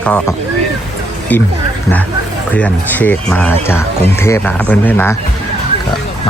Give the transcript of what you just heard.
ก็ อิ่มนะ เพื่อนเชษมาจากกรุงเทพนะเพื่อนๆนะ ก็